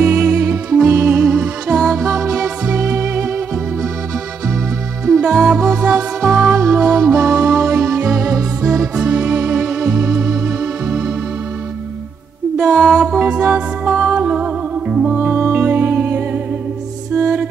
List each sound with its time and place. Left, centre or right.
0.0 s music: right; by 2.3 s centre
2.3 s music: centre
2.8 s music: right
5.0 s music: centre
6.2 s music: centre
9.0 s music: centre
9.5 s music: centre
9.8 s organ: right
12.5 s mantra: centre
12.8 s music: centre
13.2 s music: right
15.4 s music: right